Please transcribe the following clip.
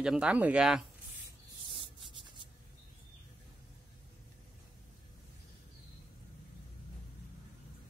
180g.